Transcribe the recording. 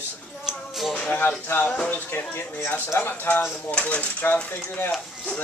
Wanted to know how to tie blues, kept getting me. I said, I'm not tying no more blues. Try to figure it out. So